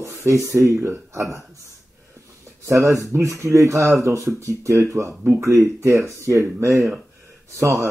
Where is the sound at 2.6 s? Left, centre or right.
Right.